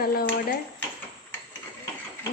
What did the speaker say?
நல்லா ஓட.